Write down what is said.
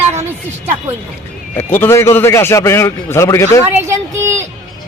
আর আমি চেষ্টা করব। কোথা থেকে আসে আপনার এখানে ঝালমুড়ি খেতে? আমার এজেন্সি।